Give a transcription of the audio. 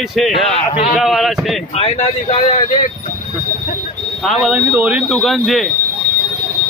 છે, આ ફિરકાવાળા છે. આઈના દિખા. આ બધાની દોરીની દુકાન છે.